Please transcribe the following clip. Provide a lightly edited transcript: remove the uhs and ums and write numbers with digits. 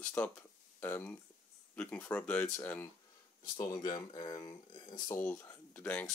Stop looking for updates and installing them, and install the DENX